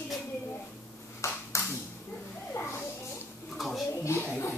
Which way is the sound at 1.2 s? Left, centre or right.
Left.